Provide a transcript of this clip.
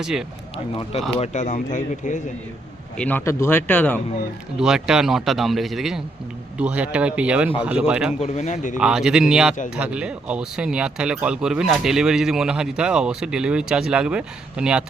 আছে। এই নটটা 2000 টাকা দাম থাকবে, ঠিক আছে? এই নটটা 2000 টাকা দাম। 2000 টাকা নটটা দাম রেখেছে, দেখেছেন? 2000 টাকায় পেয়ে যাবেন ভালো পায়রা। ফোন করবে না, ডেলিভারি। আর যদি নেওয়ার থাকলে অবশ্যই নেওয়ার থাকলে কল করবেন। আর ডেলিভারি যদি মনে হয় দিতে হয়, অবশ্যই ডেলিভারি চার্জ লাগবে। তো নেওয়ার।